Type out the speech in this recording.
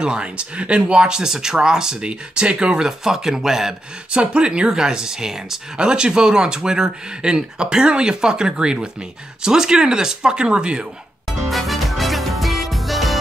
Sidelines and watch this atrocity take over the fucking web. So I put it in your guys' hands. I let you vote on Twitter, and apparently you fucking agreed with me. So let's get into this fucking review.